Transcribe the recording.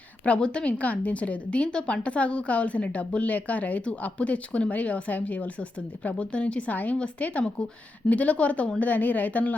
ప్రభుత్వం ఇంకా అందించలేదు. దీంతో పంట సాగుకు కావాల్సిన డబ్బులు లేక రైతు అప్పు తెచ్చుకుని మరీ వ్యవసాయం చేయవలసి వస్తుంది. ప్రభుత్వం నుంచి సాయం వస్తే తమకు నిధుల కొరత ఉండదని రైతన్నలు.